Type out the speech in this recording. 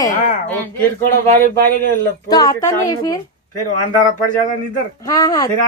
हाँ, वो किरकोड़ा बारीक बारीक है, तो आता नहीं फिर? फिर अंधारा पड़ जाता नहीं इधर। हाँ। फिर।